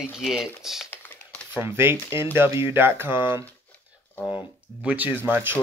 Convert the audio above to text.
Get from vapenw.com, which is my choice.